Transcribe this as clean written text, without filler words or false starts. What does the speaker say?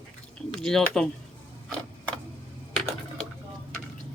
Ginutom.